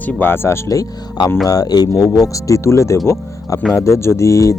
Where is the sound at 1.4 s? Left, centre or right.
Left.